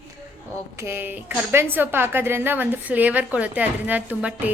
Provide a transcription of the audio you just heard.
Okay, ಕರ್ಬೇವಿನ ಸೊಪ್ಪು ಹಾಕೋದ್ರಿಂದ ಒಂದು ಫ್ಲೇವರ್ ಕೊಡುತ್ತೆ, ಅದರಿಂದ ತುಂಬ.